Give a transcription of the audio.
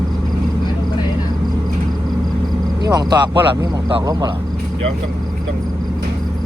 มีหม่องตอกบ่เหรอมีหม่องตอกลงบ่เหรอ เดี๋ยวต้อง